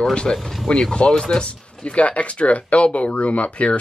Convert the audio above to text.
Door so that when you close this, you've got extra elbow room up here.